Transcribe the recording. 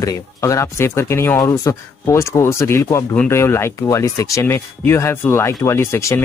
रहे हो, अगर आप सेव करके नहीं हो और उस पोस्ट को, उस रील को आप ढूंढ रहे हो लाइक वाली सेक्शन में, you have liked वाली सेक्शन में।